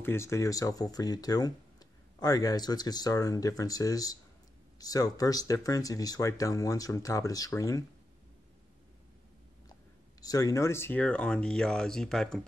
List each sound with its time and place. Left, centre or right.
0.0 s speech: centre
10.2 s speech: centre